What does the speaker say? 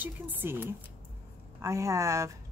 As you can see, I have